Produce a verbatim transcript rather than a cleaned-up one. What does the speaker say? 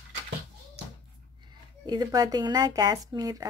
இது பார்த்தீங்கன்னா காஷ்மீர்.